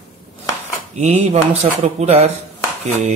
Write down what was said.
Y vamos a procurar que